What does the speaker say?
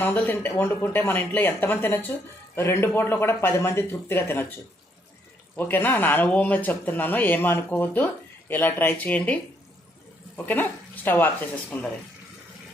వందలు తింటే వండుకుంటే మన ఇంట్లో ఎంతమంది తినచ్చు? 2 పూటలు కూడా 10 మంది తృప్తిగా తినచ్చు. ఓకేనా? నా అనుభవం మీద చెప్తున్నాను, ఏమనుకోవద్దు. ఇలా ట్రై చేయండి. ఓకేనా? స్టవ్ ఆఫ్ చేసేసుకుందాం.